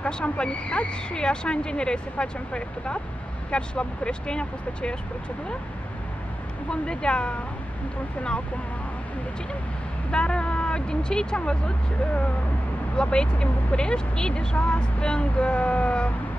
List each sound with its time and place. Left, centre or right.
0.0 s speech: left
6.7 s speech: left
10.1 s speech: left
12.9 s speech: left